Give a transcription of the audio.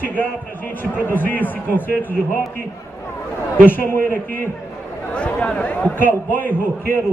Chegar pra gente produzir esse concerto de rock. Eu chamo ele aqui, o cowboy roqueiro.